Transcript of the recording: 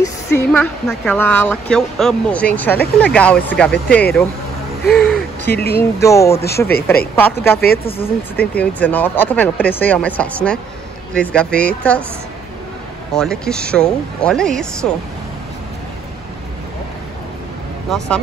Em cima, naquela ala que eu amo. Gente, olha que legal esse gaveteiro. Que lindo. Deixa eu ver, peraí. 4 gavetas, 271,19. Ó, tá vendo o preço aí, ó, mais fácil, né? 3 gavetas. Olha que show. Olha isso. Nossa,